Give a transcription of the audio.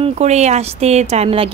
করে আসতে টাইম লাগে।